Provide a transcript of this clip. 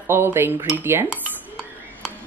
All the ingredients.